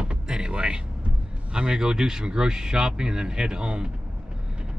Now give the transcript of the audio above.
Anyway, I'm going to go do some grocery shopping and then head home.